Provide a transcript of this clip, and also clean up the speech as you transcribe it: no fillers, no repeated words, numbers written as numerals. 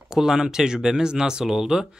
Kullanım tecrübemiz nasıl oldu?